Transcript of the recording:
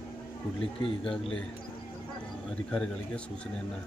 ಕೊಡಲಿಕ್ಕೆ ಈಗಾಗಲೇ ಅಧಿಕಾರಿಗಳಿಗೆ ಸೂಚನೆಯನ್ನು.